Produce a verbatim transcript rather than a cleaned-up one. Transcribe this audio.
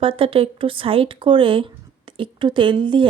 পাতাটা একটু সাইড করে একটু তেল দিয়ে।